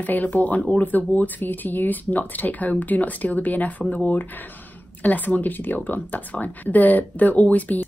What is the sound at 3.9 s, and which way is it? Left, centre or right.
Speech, left.